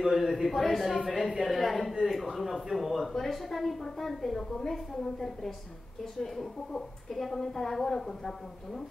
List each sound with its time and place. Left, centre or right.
0.0 s a woman's voice: centre